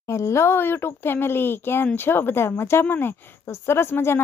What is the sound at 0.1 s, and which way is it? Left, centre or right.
Speech, left.